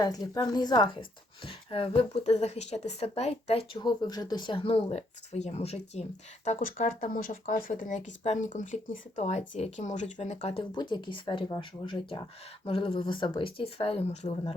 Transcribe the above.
Жезлів, певний захист. Ви будете захищати себе і те, чого ви вже досягнули в своєму житті. Також карта може вказувати на якісь певні конфліктні ситуації, які можуть виникати в будь-якій сфері вашого життя. Можливо, в особистій сфері, можливо, на